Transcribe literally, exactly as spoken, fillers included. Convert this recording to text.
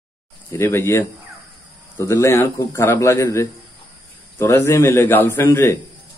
রে ভাইয়া, তোদের লাই আর খুব খারাপ লাগে রে। তোরা যে মেলে গার্লফ্রেন্ড রে।